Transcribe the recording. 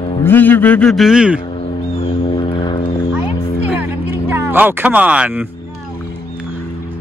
I am scared. I'm getting down. Oh, come on. No.